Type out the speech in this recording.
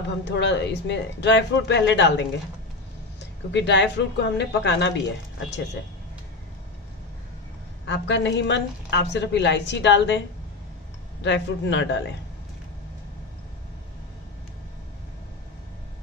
अब हम थोड़ा इसमें ड्राई फ्रूट पहले डाल देंगे, क्योंकि ड्राई फ्रूट को हमने पकाना भी है अच्छे से। आपका नहीं मन, आप सिर्फ इलायची डाल दें, ड्राई फ्रूट ना डालें।